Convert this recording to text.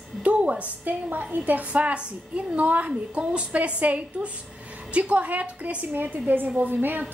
Duas têm uma interface enorme com os preceitos de correto crescimento e desenvolvimento.